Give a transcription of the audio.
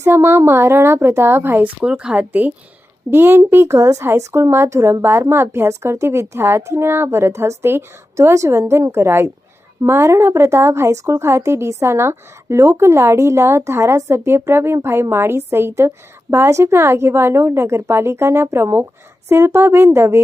ડીસામાં Maharana Pratap high school ખાતે DNP girls હાઈસ્કૂલમાં ધોરણ 12માં અભ્યાસ કરતી વિદ્યાર્થીનીના વરદ હસ્તે ધ્વજવંદન કરાયું. મહારાણા પ્રતાપ હાઈસ્કૂલ ખાતે ડીસાના લોકલાડીલા ધારાસભ્ય પ્રવીણભાઈ માળી સહિત ભાજપના આગેવાનો, નગરપાલિકાના પ્રમુખ શિલ્પાબેન દવે.